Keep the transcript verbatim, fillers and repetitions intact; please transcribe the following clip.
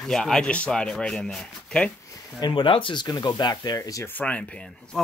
Yeah, I just slide it right in there, okay? Okay. And what else is gonna go back there is your frying pan.